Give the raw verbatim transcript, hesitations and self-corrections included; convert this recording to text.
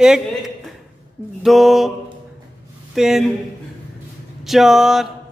एक, दो, तीन, चार।